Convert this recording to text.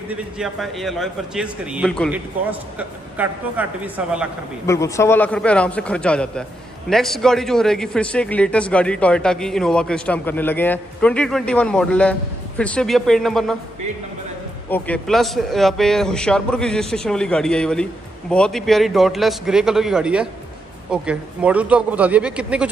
ਦੇ ਵਿੱਚ ਜੇ ਆਪਾਂ ਇਹ ਅਲੋਏ ਪਰਚੇਜ਼ ਕਰੀਏ, it caste ਘੱਟ ਤੋਂ ਘੱਟ ਵੀ 1.25 ਲੱਖ ਰੁਪਏ। बिल्कुल, 1.25 लाख रुपए आराम से खर्चा आ जाता है। नेक्स्ट गाड़ी जो रहेगी, फिर से एक लेटेस्ट गाड़ी टोयोटा की इनोवा क्रिस्टा हम करने लगे हैं। 2021 मॉडल है, फिर से भी पेड नंबर ना? पेड नंबर है जी। ओके, प्लस यहाँ पे होशियारपुर की रजिस्ट्रेशन वाली गाड़ी है ये वाली, बहुत ही प्यारी dotless grey colour की गाड़ी है। ओके, मॉडल तो आपको बता दिया। भैया कितने को?